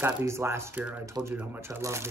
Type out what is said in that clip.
Got these last year. I told you how much I love